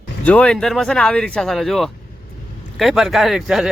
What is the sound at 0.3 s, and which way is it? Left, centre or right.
Speech, centre.